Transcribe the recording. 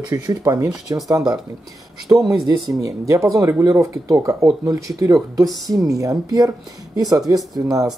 Чуть-чуть поменьше, чем стандартный. Что мы здесь имеем? Диапазон регулировки тока от 0,4 до 7 ампер и, соответственно,